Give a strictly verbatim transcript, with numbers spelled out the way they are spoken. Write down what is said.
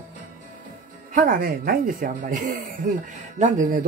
歯がね、ないんですよ、あんまり。なんでね、